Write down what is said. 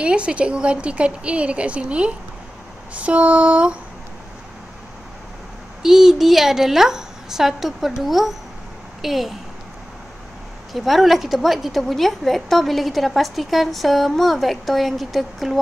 A, so cikgu gantikan A dekat sini. So ED adalah 1/2 A. Okay, barulah kita buat kita punya vektor bila kita dah pastikan semua vektor yang kita keluar.